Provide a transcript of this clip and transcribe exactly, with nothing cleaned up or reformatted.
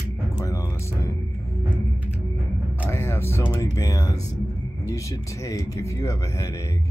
Quite honestly. I have so many bands. You should take, if you have a headache.